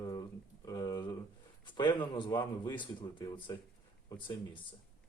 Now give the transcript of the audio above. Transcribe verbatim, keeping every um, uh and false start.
е, впевнено з вами висвітлити оце, оце місце.